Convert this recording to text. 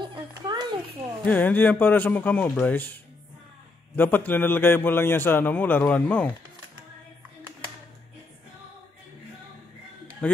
A colorful. Yeah, hindi yan para sa mukha mo, Bryce. Dapat linalagay mo lang yan sa ano mo, laruan mo.